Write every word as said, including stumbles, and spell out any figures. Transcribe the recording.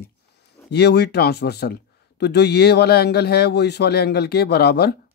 ये हुई ट्रांसवर्सल। तो जो ये वाला एंगल है वो इस वाले एंगल के बराबर।